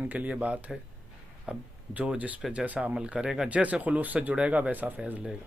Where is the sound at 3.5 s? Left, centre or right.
Right.